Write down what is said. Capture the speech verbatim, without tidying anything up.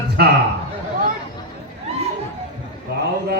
Jha. Gao.